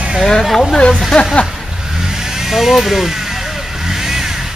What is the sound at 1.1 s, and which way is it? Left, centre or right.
Speech, centre.